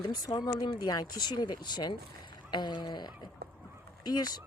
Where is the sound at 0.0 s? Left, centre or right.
Left.